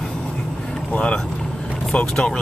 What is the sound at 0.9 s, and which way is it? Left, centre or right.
Speech, left.